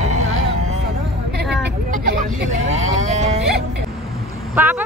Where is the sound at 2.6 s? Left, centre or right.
Right.